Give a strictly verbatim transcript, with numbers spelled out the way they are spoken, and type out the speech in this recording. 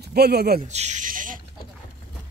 Bo'ldi, bo'ldi, bo'ldi.